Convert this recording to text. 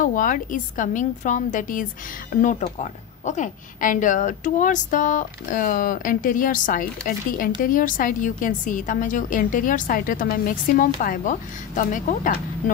Word is coming from, that is notochord. Okay, and towards the anterior side, at the anterior side you can see, ତମେ ଯୋଉ anterior side ରେ ତମେ maximum ପାଇବ ତମେ କୋଉଟା?